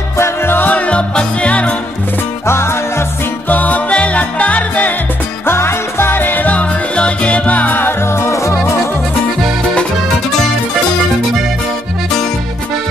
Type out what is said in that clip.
Pueblo lo pasearon a las 5 de la tarde, al paredón lo llevaron.